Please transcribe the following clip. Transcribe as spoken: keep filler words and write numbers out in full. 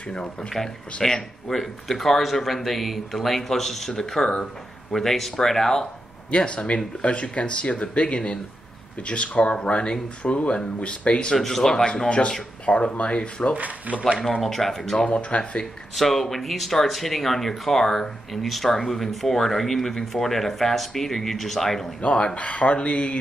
Funeral Okay. procession. And were the cars over in the, the lane closest to the curb, were they spread out? Yes, I mean, as you can see at the beginning, with just car running through and with space and so So it just looked on. So like normal tr- just part of my flow, Looked like normal traffic to you? Normal traffic. So when he starts hitting on your car and you start moving forward, are you moving forward at a fast speed or are you just idling? No, I'm hardly.